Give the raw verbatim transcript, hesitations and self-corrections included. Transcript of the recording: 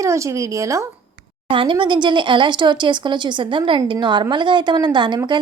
ఈరోజు వీడియోలో దానిమ్మ గింజల్ని ఎలా స్టోర్ చేసుకోవాలో చూసేద్దాం రండి. నార్మల్గా అయితే మనం దానిమ్మకాయలు.